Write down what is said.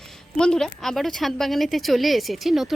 বন্ধুরা, আবারও ছাদ বাগানেতে চলে এসেছি নতুন।